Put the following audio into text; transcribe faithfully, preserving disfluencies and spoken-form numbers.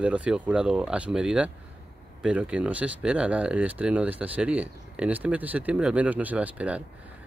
De Rocío Jurado a su medida, pero que no se espera la, el estreno de esta serie. En este mes de septiembre al menos no se va a esperar.